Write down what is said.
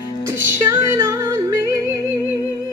To shine on me.